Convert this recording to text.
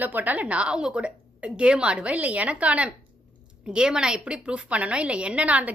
போட்டாலும் நான் அவங்க கூட கேம் ஆடுவேன். இல்லை எனக்கான கேமை நான் எப்படி ப்ரூஃப் பண்ணணும், இல்லை என்ன நான் அந்த